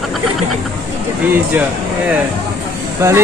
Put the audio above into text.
Hijau. Bali.